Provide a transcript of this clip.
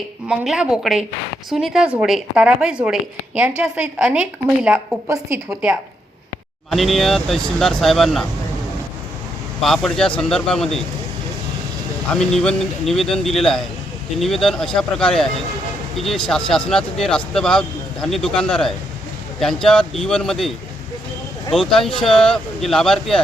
मंगला बोकडे, सुनीता झोडे, ताराबाई झोडे यांच्यासहित अनेक महिला उपस्थित होत्या. माननीय तहसीलदार साहेबांना पापडच्या संदर्भामध्ये आम्ही निवेदन दिलेलं आहे. ते निवेदन अशा प्रकारे आहे की जे शासनाचं जे रास्तभाव धान्य दुकानदार आहे, त्यांच्या D1मध्ये बहुतांश जे लाभार्थी आहे.